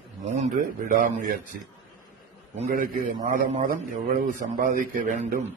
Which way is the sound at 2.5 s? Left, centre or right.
Right.